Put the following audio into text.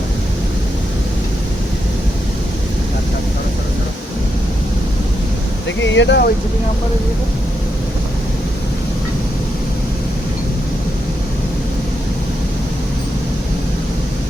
দেখি ইয়েটা, ওই জিপি নাম্বারের ইয়েটা।